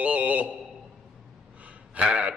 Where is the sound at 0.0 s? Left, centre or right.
Right.